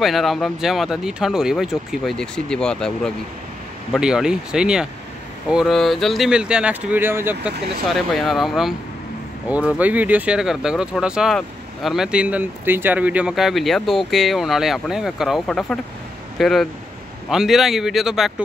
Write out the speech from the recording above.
भाई ना राम राम, जय माता दी। ठंड हो रही है भाई चोखी भाई, देख सीधी बात है, पूरा भी बढ़िया वाली, सही नहीं है। और जल्दी मिलते हैं नेक्स्ट वीडियो में, जब तक के लिए सारे भाई ना राम राम। और भाई वीडियो शेयर कर दिया करो थोड़ा सा। और मैं तीन चार वीडियो में कह भी लिया, 2K होने वाले हैं अपने, मैं कराओ फटाफट, फिर आंदी रहेंगी वीडियो तो बैक टू।